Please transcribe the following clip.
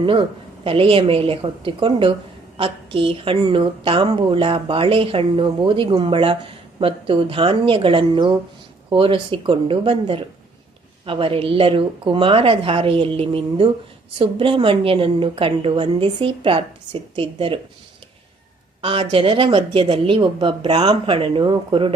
ತಲೆಯ ಮೇಲೆ ಹೊತ್ತುಕೊಂಡು ಅಕ್ಕಿ, ಹಣ್ಣು, ತಾಂಬೂಲ, ಬಾಳೆಹಣ್ಣು, ಬೂದಿಗುಂಬಳ ಮತ್ತು ಧಾನ್ಯಗಳನ್ನು ಹೊರಿಸಿಕೊಂಡು ಬಂದರು. ಅವರೆಲ್ಲರೂ ಕುಮಾರಧಾರೆಯಲ್ಲಿ ಮಿಂದು ಸುಬ್ರಹ್ಮಣ್ಯನನ್ನು ಕಂಡು ವಂದಿಸಿ ಪ್ರಾರ್ಥಿಸುತ್ತಿದ್ದರು. ಆ ಜನರ ಮಧ್ಯದಲ್ಲಿ ಒಬ್ಬ ಬ್ರಾಹ್ಮಣನು ಕುರುಡ.